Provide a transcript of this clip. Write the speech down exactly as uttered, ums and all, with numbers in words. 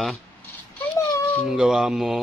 Hello! Anong gawa mo?